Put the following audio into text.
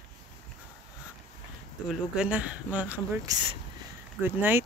Tulugan na, mga kaberks. Good night.